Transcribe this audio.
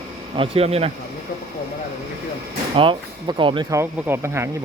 อ๋อเชื่อมนี่นะ ครับนี่ก็ประกอบมาได้แต่นี่ก็เชื่อม อ๋อประกอบในเขาประกอบต่างหากนี่